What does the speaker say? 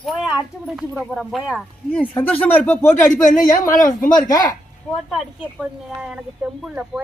போயா, அடிச்சு புடிச்சு போட போறேன் போயா. நீ சந்தோஷமா இருப்ப, போட்டு அடிப்ப, என்ன ஏன் மான சும்மா இருக்க? போட்டு அடிக்க இப்ப எனக்கு தெம்பு இல்ல போயா.